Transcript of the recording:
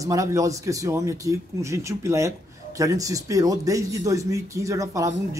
Maravilhosas que esse homem aqui, com gentil pileco, que a gente se inspirou desde 2015, eu já falava um dia.